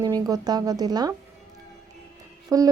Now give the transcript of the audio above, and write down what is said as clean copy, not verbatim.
ನಿಮಗೆ ಗೊತ್ತಾಗೋದಿಲ್ಲ. ಫುಲ್ಲು.